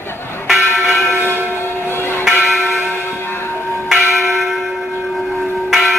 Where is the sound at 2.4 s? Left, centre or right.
Centre.